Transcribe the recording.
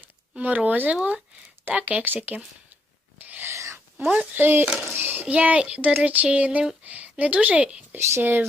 Морозиво та кексики. Я, до речі, не дуже ще.